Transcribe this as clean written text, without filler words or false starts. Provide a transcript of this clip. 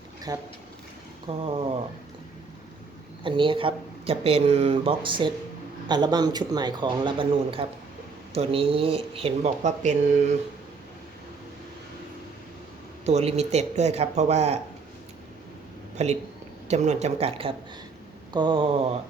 ครับ ก็ อันนี้ครับจะเป็น box set อัลบั้มชุดใหม่ของลาบานูนครับ ตัวนี้เห็นบอกว่าเป็น ตัว limited ด้วยครับ เพราะว่า ผลิตจำนวนจำกัดครับ ก็